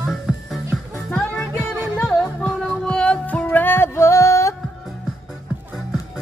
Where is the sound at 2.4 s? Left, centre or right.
Centre; by 3.8 s left.